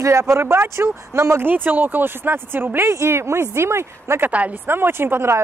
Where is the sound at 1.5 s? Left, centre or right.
Right.